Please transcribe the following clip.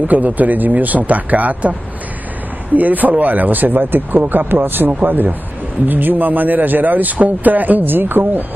Que é o Dr. Edmilson Takata, e ele falou: olha, você vai ter que colocar prótese no quadril. De uma maneira geral, eles contraindicam.